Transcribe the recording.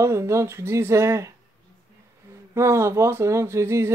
Non, tu disais. Non, importe, non, tu disais.